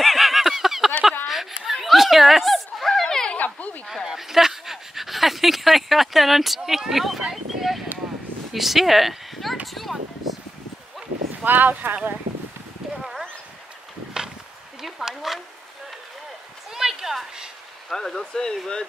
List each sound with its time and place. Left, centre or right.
0.0 s a sound: centre
3.3 s dog: left
3.8 s dog: centre
8.5 s speech: centre
9.7 s a sound: centre
11.4 s speech: right
14.8 s speech: centre
16.7 s a sound: centre
17.8 s speech: centre